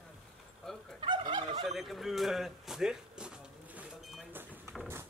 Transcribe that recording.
Oké. Dan zet ik hem nu dicht.